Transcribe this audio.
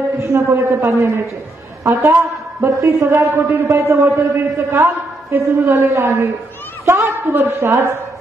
कृष्णा खोऱ्याचं पाणी आणायचे. आता 32,000 कोटी रुपयाचं वॉटर ग्रीडचं काम हे सुरू झालेलं आहे. 7 वर्षात.